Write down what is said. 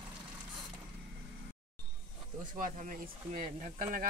तो उसके बाद हमें इसमें ढक्कन लगा।